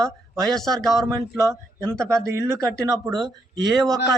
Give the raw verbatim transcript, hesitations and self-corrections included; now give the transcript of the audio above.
వైఎస్ఆర్ గవర్నమెంట్లో ఇంత పెద్ద ఇల్లు కట్టినప్పుడు ఏ ఒక్క.